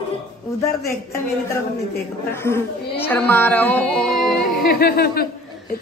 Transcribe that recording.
उधर देखता है, मेरी तरफ नहीं देखता। शर्मा रहा हो।